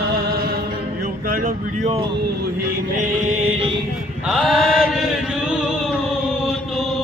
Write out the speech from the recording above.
ये उतारो वीडियो। तू ही मेरी आरज़ू।